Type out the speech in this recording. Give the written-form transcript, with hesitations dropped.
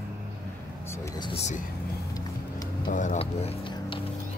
So you guys can see. All that up right there.